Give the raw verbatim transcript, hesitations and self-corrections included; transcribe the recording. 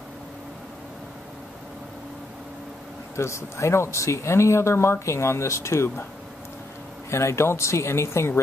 Does, I don't see any other marking on this tube, and I don't see anything written.